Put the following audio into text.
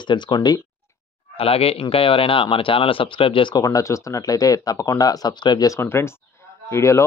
తెలుసుకోండి. అలాగే ఇంకా ఎవరైనా మన ఛానల్ సబ్స్క్రైబ్ చేసుకోకుండా చూస్తున్నట్లయితే తప్పకుండా సబ్స్క్రైబ్ చేసుకోండి ఫ్రెండ్స్. వీడియోలో.